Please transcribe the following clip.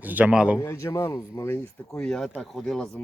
З Джамалов. Я й Джамалу з маленької, з такої, я так ходила за.